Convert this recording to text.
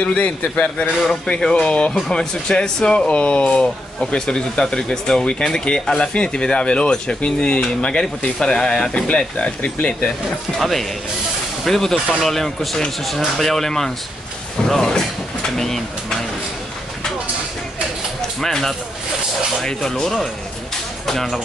Deludente perdere l'europeo come è successo o questo risultato di questo weekend che alla fine ti vedeva veloce, quindi magari potevi fare la tripletta, il triplete. Vabbè, triplete potevo farlo se non sbagliavo Le Mans, però non cambia niente, ormai è andata, merito a loro e bisogna lavorare.